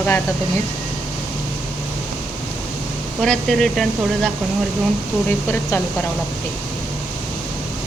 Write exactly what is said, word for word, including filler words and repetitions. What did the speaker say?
बघा आता तुम्हीच. परत ते रिटर्न थोडं झाकणवर घेऊन थोडे परत चालू करावं लागते.